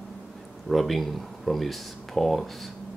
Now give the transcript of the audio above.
Rubbing from his paws.